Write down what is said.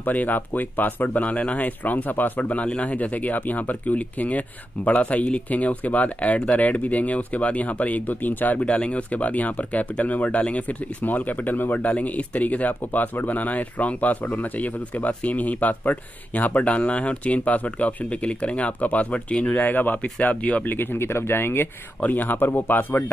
पर एक आपको एक पासवर्ड बना लेना है, स्ट्रॉन्ग सा पासवर्ड बना लेना है। जैसे कि आप यहाँ पर क्यू लिखेंगे, बड़ा सा ई लिखेंगे, उसके बाद @ भी देंगे, उसके बाद यहाँ पर 1 2 3 4 भी डालेंगे, उसके बाद यहाँ पर कैपिटल में वर्ड डालेंगे, फिर स्मॉल कैपिटल में वर्ड डालेंगे। इस तरीके से आपको पासवर्ड बनाना है, स्ट्रॉन्ग पासवर्ड होना चाहिए। फिर उसके बाद सेम यही पासवर्ड यहाँ पर डालना है और चेंज पासवर्ड के ऑप्शन पर क्लिक करेंगे, आपका पासवर्ड चेंज हो जाएगा। वापस से आप जियो एप्लीकेशन की तरफ जाएंगे और यहाँ पर वो पासवर्ड।